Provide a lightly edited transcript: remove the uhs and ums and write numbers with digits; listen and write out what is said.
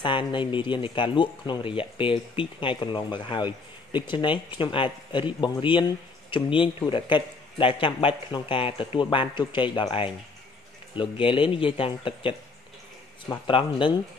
នៃមេរៀននៃការលក់ក្នុងរយៈពេល2ថ្ងៃកន្លងមកហើយដូច្នេះខ្ញុំអាចបង្រៀនជំនាញធុរកិច្ចដែលចាំបាច់ក្នុងការទទួលបានជោគជ័យដល់ឯង។ លោក Gale និយាយទាំងទឹកចិត្តស្មោះត្រង់និង